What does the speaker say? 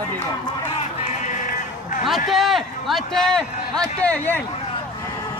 Matte! Matte! Matte, vieni!